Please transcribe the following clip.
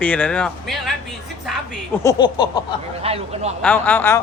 ปีเลยเนาะ แม่หลายปี 13 ปี โอ้โห ไปถ่ายรูปกันน้อง เอาเอาเอา